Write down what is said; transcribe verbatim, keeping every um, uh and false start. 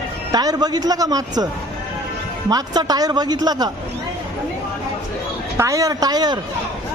Tyre बघितलं का मागचं? मागचा टायर बघितला का? Tyre, tyre.